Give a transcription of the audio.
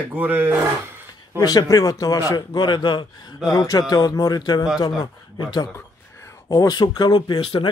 Gore Više privatno vaše, gore da ručate, odmorite eventualno i tako. Ovo su kalupi, jeste.